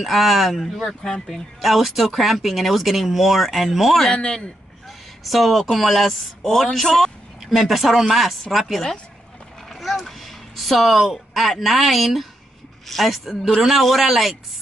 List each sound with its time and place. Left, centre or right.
0.0 s speech: centre
4.1 s a man's voice: left
4.8 s speech: centre
9.7 s a sound: centre
11.3 s speech: centre